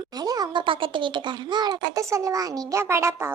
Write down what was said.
அது அவங்க பக்கத்து வீட்டுக்காரங்க அவளை பார்த்து சொல்லுவா, நீங்க வடை.